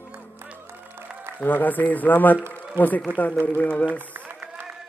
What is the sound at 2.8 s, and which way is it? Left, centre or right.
Speech, right.